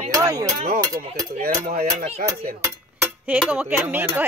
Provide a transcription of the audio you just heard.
Pollo. No, como que estuviéramos allá en la cárcel. Sí, como que es mico.